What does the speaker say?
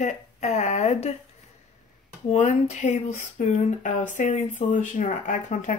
To add 1 tablespoon of saline solution or eye contact.